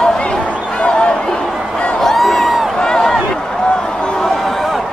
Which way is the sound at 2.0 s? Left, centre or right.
Centre.